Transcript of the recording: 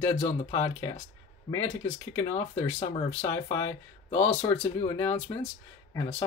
Deadzone the podcast. Mantic is kicking off their summer of sci-fi with all sorts of new announcements and a